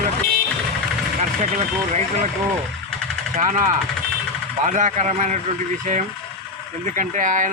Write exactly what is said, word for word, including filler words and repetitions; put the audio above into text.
కర్షకులకు, రైతులకు చాలా బాధాకరమైనటువంటి విషయం. ఎందుకంటే ఆయన.